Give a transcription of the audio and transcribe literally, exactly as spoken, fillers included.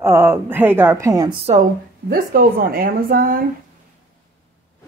uh, Haggar pants. So this goes on Amazon.